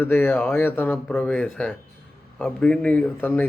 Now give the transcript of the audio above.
ஹிருதய ஆயத்தன பிரவேச அப்படின்னு தன்னை.